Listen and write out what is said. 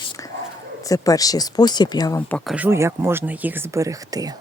Це перший спосіб, я вам покажу, як можна їх зберегти.